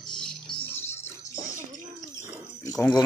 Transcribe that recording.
Gonggong.